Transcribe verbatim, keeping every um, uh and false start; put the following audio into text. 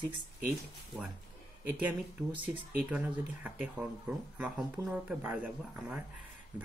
Six eight one. এতিয়া আমি two six eight ওৱানক যদি সাতে হৰণ কৰোঁ, আমাৰ সম্পূৰ্ণৰূপে বাৰ যাব। আমাৰ।